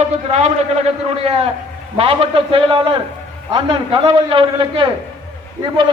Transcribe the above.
திராவிட கழகத்தினுடைய மாவட்ட செயலாளர் அண்ணன் கணபதி அவர்களுக்கு இப்பொழுது.